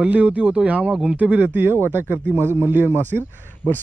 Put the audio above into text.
मल्ली होती है वो तो यहाँ वहाँ घूमते भी रहती है, वो अटैक करती है मल्ली और मासिर, बट।